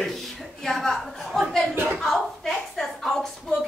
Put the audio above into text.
Ja, aber und wenn du aufdeckst, dass Augsburg